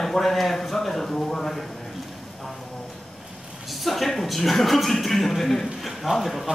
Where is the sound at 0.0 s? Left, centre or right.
Centre.